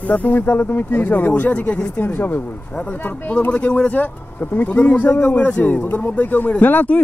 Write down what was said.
তা তুমি তাহলে তুমি কি হিসাবে বসে আছি? কে খিস্তি হিসাবে বলছো? হ্যাঁ, তাহলে তোদের মধ্যে কেউ মেরেছে? তা তুমি কি হিসাবে কেউ মেরেছে? তোদের মধ্যেই কেউ মেরেছে? না না, তুই।